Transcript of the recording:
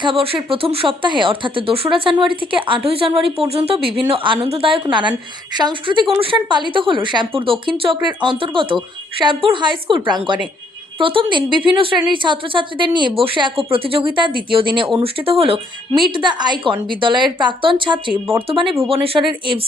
শিক্ষাবর্ষের প্রথম সপ্তাহে অর্থাৎ 2রা জানুয়ারি থেকে 8ই জানুয়ারি পর্যন্ত বিভিন্ন আনন্দদায়ক নানান সাংস্কৃতিক অনুষ্ঠান পালিত হল শ্যামপুর দক্ষিণ চক্রের অন্তর্গত শ্যামপুর হাই স্কুল প্রাঙ্গণে। প্রথম দিন বিভিন্ন শ্রেণীর ছাত্রছাত্রীদের নিয়ে বসে আঁকো প্রতিযোগিতা। দ্বিতীয় দিনে অনুষ্ঠিত হল meet the icon. বিদ্যালয়ের প্রাক্তন ছাত্রী, বর্তমানে ভুবনেশ্বরের।